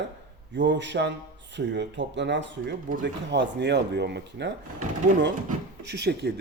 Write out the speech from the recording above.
Yoğuşan suyu, toplanan suyu buradaki hazneye alıyor makine. Bunu şu şekilde.